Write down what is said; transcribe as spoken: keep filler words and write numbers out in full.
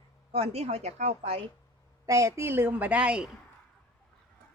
ก่อนที่เขาจะเข้าไป แต่ที่ลืมมาได้